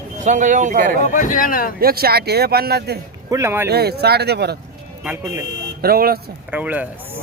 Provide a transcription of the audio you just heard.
संघ येऊन 108 हे 50 दे. कुठला माल आहे? ए, 60 दे परत. माल कुठले? रवळच. रवळस.